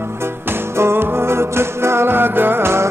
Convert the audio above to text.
Oh, cekalaga.